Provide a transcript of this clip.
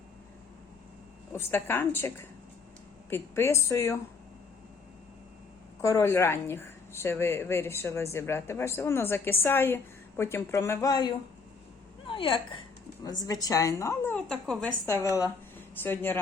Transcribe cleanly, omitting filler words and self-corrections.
У стаканчик підписую. Король ранніх ще вирішила зібрати. Бачите, воно закисає, потім промиваю. Ну, як звичайно, але отако виставила сьогодні.